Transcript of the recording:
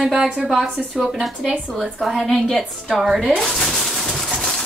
My bags or boxes to open up today, so let's go ahead and get started.